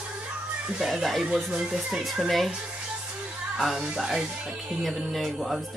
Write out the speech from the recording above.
Better that it was long distance for me. That he never knew what I was